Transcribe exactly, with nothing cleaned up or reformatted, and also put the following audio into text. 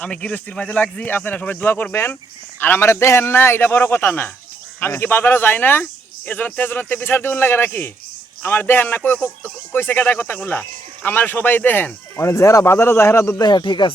আমি গৃহস্থীর মাঝে লাগছি, আপনারা সবাই দোয়া করবেন। আর আমার দেখেন না, এটা বড় কথা না। আমি কি বাজারে যাই না, এজন্য তেজন্য বিচার দিউন লাগে নাকি? আমার দেখেন না কই কইছে কেডা কথাগুলা, আমার সবাই দেখেন। মানে যারা বাজারে যায় হেরা তো দেখে ঠিক আছে।